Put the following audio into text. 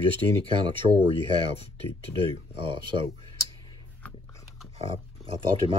Just any kind of chore you have to do. So I thought they might.